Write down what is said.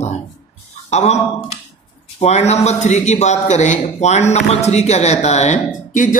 है। अब हम पॉइंट नंबर 3 की बात करें। पॉइंट नंबर 3 क्या कहता है कि जब